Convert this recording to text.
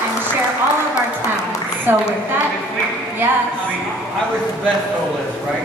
And share all of our talents. So with that, yes. I was the best soloist, right?